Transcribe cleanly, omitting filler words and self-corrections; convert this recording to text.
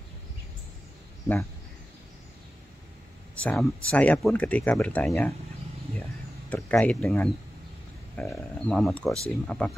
Nah, saya pun ketika bertanya ya terkait dengan Muhammad Qosim, apakah